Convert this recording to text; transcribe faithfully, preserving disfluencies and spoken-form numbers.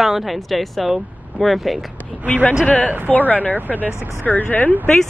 Valentine's Day, so we're in pink. We rented a four runner for this excursion. Basically,